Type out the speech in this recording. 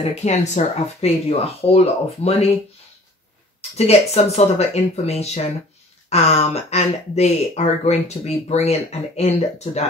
A Cancer have paid you a whole lot of money to get some sort of information, and they are going to be bringing an end to that.